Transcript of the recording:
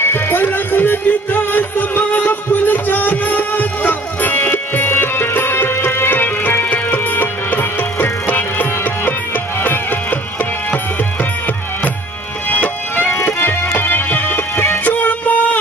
خپله خوله دې دا زما خپل جانان ته.